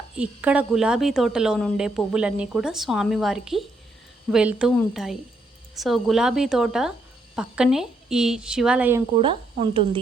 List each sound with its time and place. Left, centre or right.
0.2 s a woman's voice: centre
9.1 s speech: centre